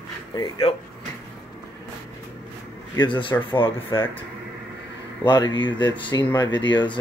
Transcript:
There you go. Gives us our fog effect. A lot of you that have seen my videos